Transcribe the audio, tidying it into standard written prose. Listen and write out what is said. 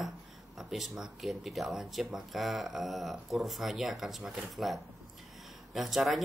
tapi semakin tidak lancip maka kurvanya akan semakin flat. Nah, caranya